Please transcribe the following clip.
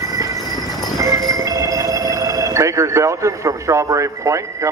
Makers Belgians from Strawberry Point.